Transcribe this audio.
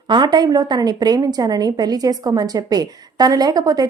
ఆ టైంలో తనని ప్రేమించానని పెళ్లి చేసుకోమని చెప్పి తను లేకపోతే